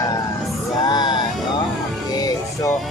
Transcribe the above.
Yan, no? Okay. So,